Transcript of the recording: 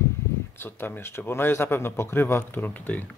Co tam jeszcze? Bo no jest na pewno pokrywa, którą tutaj